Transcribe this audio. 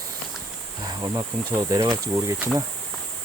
아, 얼마큼 저 내려갈지 모르겠지만.